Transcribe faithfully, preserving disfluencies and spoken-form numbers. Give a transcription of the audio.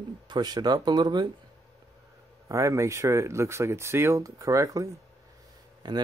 Push it up a little bit. All right, make sure it looks like it's sealed correctly. And then